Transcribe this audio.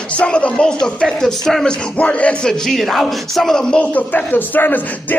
Some of the most effective sermons weren't exegeted out. Some of the most effective sermons did